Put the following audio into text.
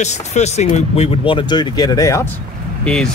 First thing we would want to do to get it out is